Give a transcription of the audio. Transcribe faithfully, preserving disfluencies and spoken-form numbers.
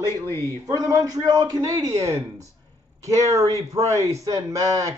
Lately, for the Montreal Canadiens, Carey Price and Max.